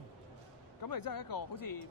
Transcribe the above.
咁咪真係一個好似。